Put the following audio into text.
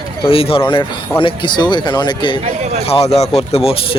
তো এই ধরনের অনেক কিছু এখানে অনেকে খাওয়া দাওয়া করতে বসছে।